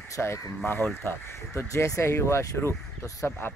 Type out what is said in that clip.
अच्छा एक माहौल था। तो जैसे ही हुआ शुरू तो सब आप।